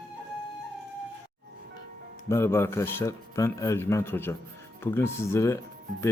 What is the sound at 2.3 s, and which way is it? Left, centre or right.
Speech, centre.